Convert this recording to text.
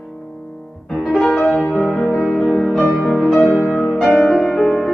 (no speech)